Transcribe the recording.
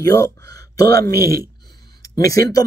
Yo, todas mis síntomas.